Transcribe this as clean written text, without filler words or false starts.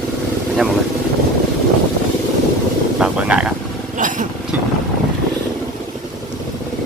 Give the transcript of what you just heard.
Nha mọi người. Bà quay ngại lắm.